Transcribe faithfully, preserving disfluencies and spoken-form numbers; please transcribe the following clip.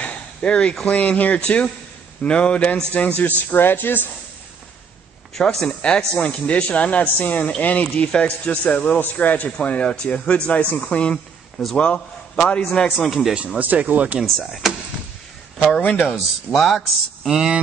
Very clean here too. No dents, dings, or scratches. Truck's in excellent condition. I'm not seeing any defects, just that little scratch I pointed out to you. Hood's nice and clean as well. Body's in excellent condition. Let's take a look inside. Power windows, locks, and